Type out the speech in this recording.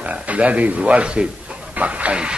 That is worship.